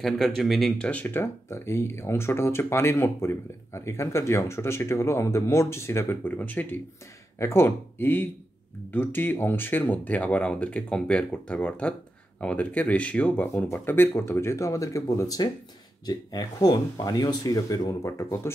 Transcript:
এখানকার যে মিনিংটা সেটা, এই অংশটা হচ্ছে পানির মোট পরিমাণের, আর এখানকার যে অংশটা সেটা হলো আমাদের মোট যে সিরাপের পরিমাণ সেটি। এখন এই দুটি অংশের মধ্যে আবার আমাদেরকে কম্পেয়ার করতে হবে, অর্থাৎ আমাদেরকে রেশিও বা অনুপাতটা বের করতে হবে। যেহেতু আমাদেরকে বলেছে যে এখন পানীয় সিরাপের অনুপাতটা কত,